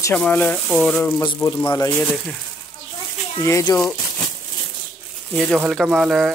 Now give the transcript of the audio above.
अच्छा माल है और मजबूत माल है। ये देखें, ये जो हल्का माल है।